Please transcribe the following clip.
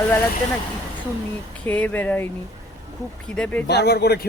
সকালবেলাতে না কিচ্ছু খেয়ে বেরোয়নি, খুব খিদে পেয়েছে। বারবার করে।